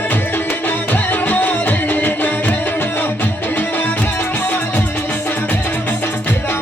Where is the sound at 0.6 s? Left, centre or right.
Left.